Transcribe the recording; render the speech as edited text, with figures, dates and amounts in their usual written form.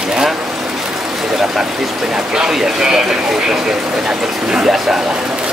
Ya, secara praktis penyakit itu ya tidak seperti penyakit flu biasa lah.